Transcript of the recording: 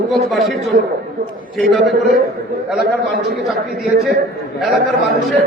রূপগঞ্জবাসীর জন্য যেইভাবে করে এলাকার মানুষকে চাকরি দিয়েছে, এলাকার মানুষের।